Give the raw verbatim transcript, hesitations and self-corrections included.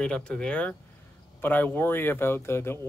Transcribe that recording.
Up to there, but I worry about the, the